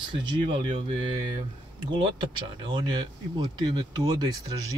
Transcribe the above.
Nasljeđivali ove golotočane. On je imao te metode istraživanja.